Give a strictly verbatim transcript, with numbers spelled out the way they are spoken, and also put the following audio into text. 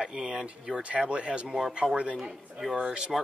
And your tablet has more power than your smartphone.